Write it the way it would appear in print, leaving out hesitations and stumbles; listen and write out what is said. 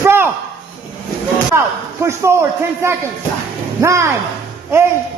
Sprawl. Out. Push forward, 10 seconds. 9, 8.